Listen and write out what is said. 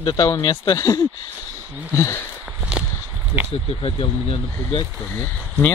До того места. Если ты хотел меня напугать, то нет. Нет.